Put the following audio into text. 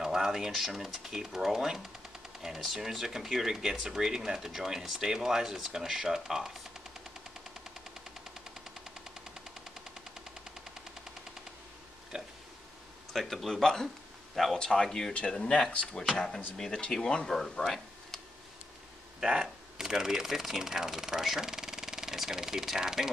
Allow the instrument to keep rolling, and as soon as the computer gets a reading that the joint has stabilized, it's going to shut off. Good. Click the blue button. That will toggle you to the next, which happens to be the T1 vertebrae. That is going to be at 15 pounds of pressure. It's going to keep tapping.